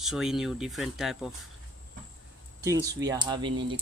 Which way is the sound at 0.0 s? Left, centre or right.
Centre.